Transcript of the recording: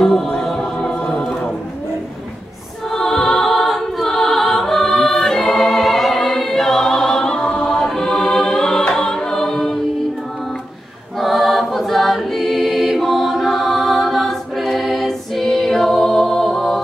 Santa Maria, a fozar limonadas preciosas.